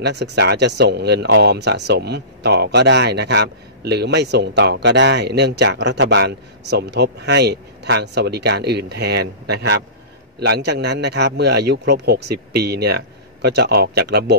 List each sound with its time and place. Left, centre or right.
0.0 s speech: right